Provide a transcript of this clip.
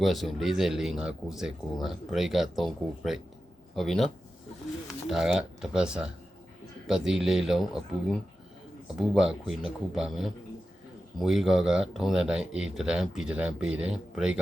ွက်ဆို44 5 99 5 break က3 9 break ဟုတ်ပြီနော်။ဒါကတပတ်စာပတ်သီးလေးလုံးအပူအပူပါခွေနှစ်ခုပါမယ်မွေးကောကထုံးစံတိုင်း A တန်း B တန်းပေးတယ် break။